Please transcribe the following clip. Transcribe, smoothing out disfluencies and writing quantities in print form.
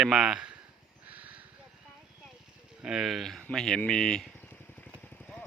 มา เออ ไม่เห็นมี